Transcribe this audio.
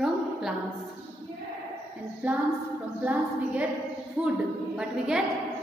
From plants. And plants, from plants we get food. What we get?